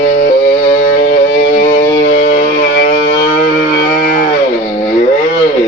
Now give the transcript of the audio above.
(no speech)